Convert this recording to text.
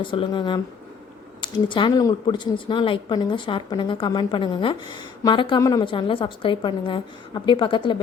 சொல்லுங்கங்க. இந்த சேனல் உங்களுக்கு பிடிச்சிருந்துச்சுன்னா லைக் பண்ணுங்கள், ஷேர் பண்ணுங்கள், கமெண்ட் பண்ணுங்கள். மறக்காமல் நம்ம சேனலை சப்ஸ்கிரைப் பண்ணுங்கள். அப்படியே பக்கத்தில்.